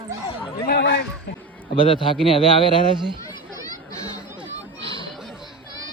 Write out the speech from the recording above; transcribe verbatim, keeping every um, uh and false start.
આ બધા થાકીને હવે આવે રહ્યા છે.